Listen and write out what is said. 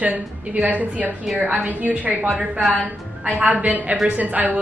If you guys can see up here, I'm a huge Harry Potter fan. I have been ever since I